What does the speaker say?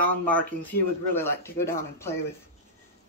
Markings. He would really like to go down and play with.